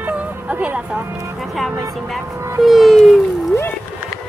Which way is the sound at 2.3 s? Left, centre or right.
Right.